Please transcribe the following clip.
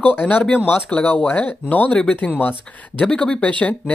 को NRBM mask लगा हुआ है, non rebreathing mask. जब भी कभी पेशेंट।